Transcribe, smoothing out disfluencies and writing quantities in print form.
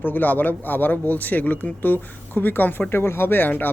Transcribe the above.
কাপড়গুলো আবারও আবারও বলছি, এগুলো কিন্তু খুবই কমফোর্টেবল হবে অ্যান্ড।